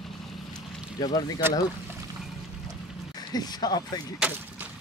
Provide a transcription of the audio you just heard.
जबर निकल हो। सांप है।